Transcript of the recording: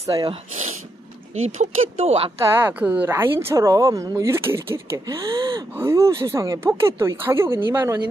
이 포켓도 아까 그 라인처럼 뭐 이렇게 이렇게 이렇게. 어휴 세상에. 포켓도 이 가격은 2만 원인데.